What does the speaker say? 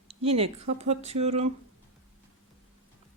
Yine kapatıyorum.